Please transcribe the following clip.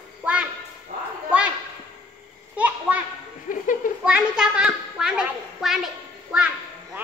One. One. Yeah, one. One đi cho con. One đi. One đi. One.